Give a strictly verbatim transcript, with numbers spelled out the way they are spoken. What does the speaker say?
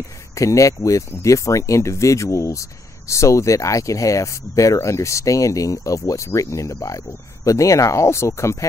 Connect with different individuals so that I can have better understanding of what's written in the Bible. But then I also compound.